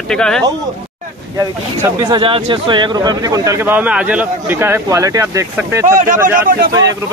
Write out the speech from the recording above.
टिका है। 26,601 रुपये प्रति क्विंटल के भाव में आज बिका है। क्वालिटी आप देख सकते हैं, 26,601 रुपये।